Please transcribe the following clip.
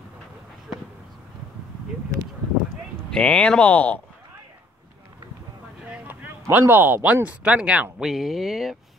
And a ball. One ball, one strike count with.